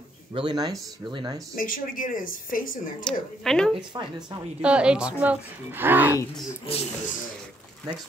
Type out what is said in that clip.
Really nice, really nice. Make sure to get his face in there too. I know. It's fine. That's not what you do. It's well. Wait. Next.